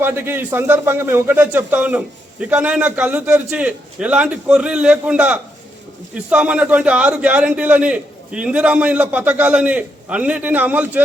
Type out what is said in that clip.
పార్టీకి ఈ సందర్భంగా మేము ఒకటే చెప్తా ఉన్నాం, ఇకనైనా కళ్ళు తెరిచి ఎలాంటి కొర్రీలు లేకుండా ఇస్తామన్నటువంటి 6 గ్యారంటీలని, ఈ ఇందిరమ్మ ఇళ్ల పథకాలని అన్నిటిని అమలు.